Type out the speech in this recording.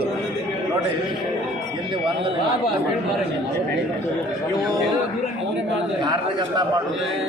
ನೋಡಿ, ಇಲ್ಲಿ ಒಂದು ಇವು ಯಾರ್ಗತ್ತ ಮಾಡೋದು.